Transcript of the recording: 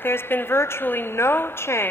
There's been virtually no change.